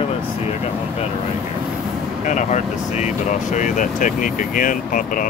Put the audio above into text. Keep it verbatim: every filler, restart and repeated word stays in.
Let's see, I got one better right here. Kind of hard to see, but I'll show you that technique again. Pop it off.